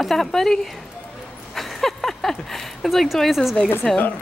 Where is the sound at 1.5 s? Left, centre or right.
Centre.